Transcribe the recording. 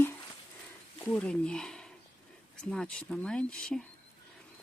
Корені значно менші.